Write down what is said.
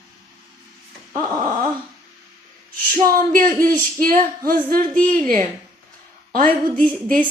Aa, şu an bir ilişkiye hazır değilim. Ay bu.